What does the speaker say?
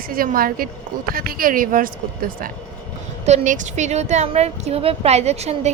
যে মার্কেট কোথা থেকে রিভার্স করতেছে। তো নেক্সট ভিডিওতে আমরা কীভাবে প্রাইস অ্যাকশন দেখে।